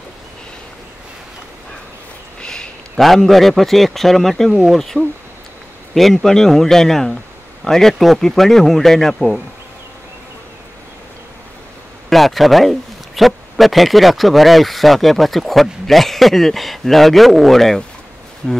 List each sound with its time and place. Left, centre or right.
2.4 s a sound: centre
3.0 s speech: centre
12.1 s speech: centre